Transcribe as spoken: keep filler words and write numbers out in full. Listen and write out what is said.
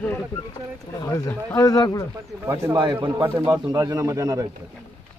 पाठिंबा आहे, पण पाठिंबा असून राजीनामा देणार आहेत का?